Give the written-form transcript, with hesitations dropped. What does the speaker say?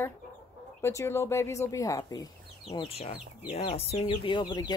But your little babies will be happy, won't you? Yeah, soon you'll be able to get